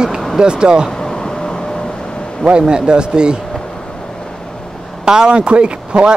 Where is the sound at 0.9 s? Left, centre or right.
Centre.